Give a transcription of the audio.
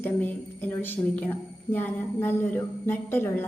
അമ്മയും എന്നോട് ക്ഷമിക്കണം. ഞാൻ നല്ലൊരു നട്ടലുള്ള.